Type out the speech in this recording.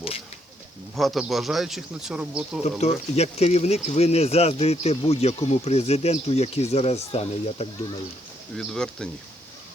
Багато бажаючих на цю роботу, але Тобто, як керівник, ви не заздрите будь-якому президенту, який зараз стане, я так думаю. Відверто ні.